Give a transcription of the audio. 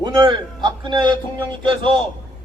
오늘 박근혜 대통령님께서